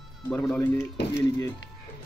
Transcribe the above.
बर्फ़ डालेंगे, ये लीजिए।